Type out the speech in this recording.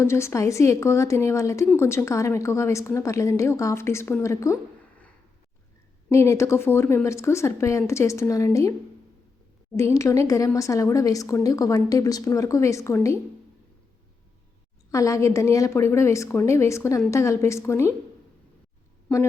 కొంచెం స్పైసీ ఎక్కువగా తినే వాళ్ళైతే ఇంకొంచెం కారం ఎక్కువగా వేసుకున్నా పర్లేదండి, ఒక half tea spoon వరకు. నేనైతే ఒక 4 మెంబర్స్కు సరిపోయేంత చేస్తున్నానండి. దీంట్లోనే గరం మసాలా కూడా వేసుకోండి, ఒక 1 టేబుల్ స్పూన్ వరకు వేసుకోండి. అలాగే ధనియాల పొడి కూడా వేసుకోండి. వేసుకొని అంతా కలిపేసుకొని మనం